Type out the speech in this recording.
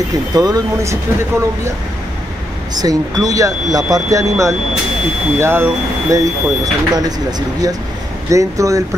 Que en todos los municipios de Colombia se incluya la parte animal y cuidado médico de los animales y las cirugías dentro del